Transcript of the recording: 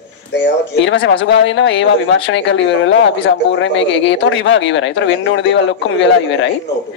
දැන් එයාලා ඊට පස්සේ පසු කාලීනව ඒවා විමර්ශනය කරලා ඉවර වෙලා අපි සම්පූර්ණයෙන් මේක ඒතකොට විභාග ඉවරයි. ඒතකොට වෙන්න ඕන දේවල් ඔක්කොම වෙලා ඉවරයි.